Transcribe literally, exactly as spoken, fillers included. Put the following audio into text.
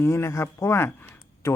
นี้นะครับ เพราะว่าโจ